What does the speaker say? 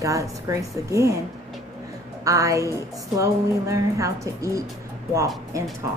God's grace again, I slowly learned how to eat, walk, and talk.